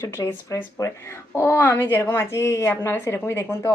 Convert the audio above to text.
Dress fresh পরে। ও আমি যেরকম আছি আপনারা সেরকমই দেখুন তো।